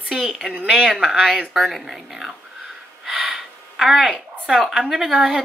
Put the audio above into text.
See, and man, my eye is burning right now. All right, so I'm gonna go ahead.